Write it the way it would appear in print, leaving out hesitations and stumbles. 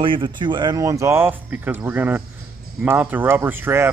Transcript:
Leave the two end ones off because we're gonna mount the rubber strap.